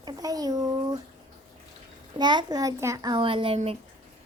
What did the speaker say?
ก็ได้อยู่ แล้วเราจะเอาอะไรมา